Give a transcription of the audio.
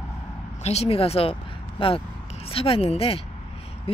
관심이 가서 막 사봤는데.